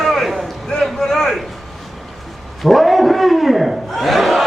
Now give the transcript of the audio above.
Не вмирай! Слава Україні!